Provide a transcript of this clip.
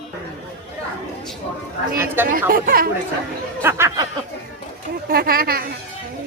আজকে আমি খাবো ঠিক করেছি।